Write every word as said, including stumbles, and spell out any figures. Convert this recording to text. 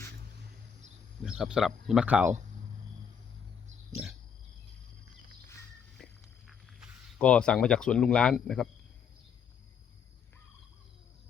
นะครับสำหรับหิมะขาว นะ ก็สั่งมาจากสวนลุงล้านนะครับ